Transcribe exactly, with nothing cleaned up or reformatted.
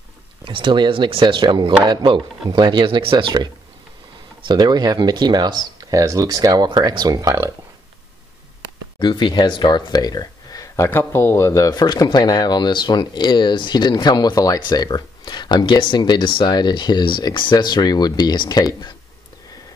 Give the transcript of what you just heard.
Still, he has an accessory. I'm glad, whoa, I'm glad he has an accessory. So there we have Mickey Mouse has Luke Skywalker X-Wing pilot. Goofy has Darth Vader. A couple of the first complaint I have on this one is he didn't come with a lightsaber. I'm guessing they decided his accessory would be his cape.